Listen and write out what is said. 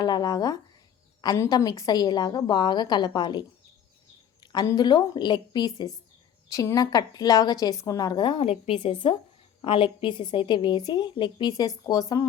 అలాగా అంతా మిక్స్ అయ్యేలాగా బాగా కలపాలి. అందులో లెగ్ పీసెస్ చిన్న కట్లాగా చేసుకున్నారు కదా లెగ్ పీసెస్, ఆ లెగ్ పీసెస్ అయితే వేసి లెగ్ పీసెస్ కోసం.